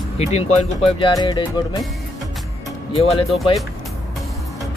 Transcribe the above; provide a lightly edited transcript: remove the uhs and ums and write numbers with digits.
Heating coil को pipe जा रहे हैं डैशबोर्ड में, ये वाले दो पाइप।